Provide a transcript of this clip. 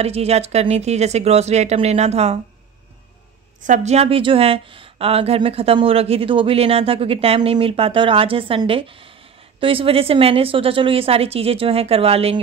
सारी चीज़ें आज करनी थी, जैसे ग्रॉसरी आइटम लेना था, सब्जियां भी जो है घर में ख़त्म हो रखी थी तो वो भी लेना था क्योंकि टाइम नहीं मिल पाता और आज है संडे, तो इस वजह से मैंने सोचा चलो ये सारी चीज़ें जो हैं करवा लेंगे।